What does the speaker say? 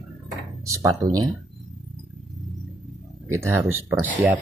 Sepatunya kita harus persiap.